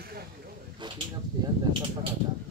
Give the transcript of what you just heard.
Ditinggap tiang dasar patata.